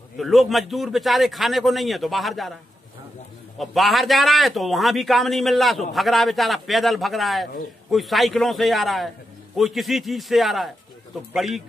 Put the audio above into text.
तो लोग मजदूर बेचारे खाने को नहीं है तो बाहर जा रहा है, और बाहर जा रहा है तो वहां भी काम नहीं मिल रहा, तो भग रहा है बेचारा, पैदल भग रहा है, कोई साइकिलों से आ रहा है, कोई किसी चीज से आ रहा है। तो बड़ी।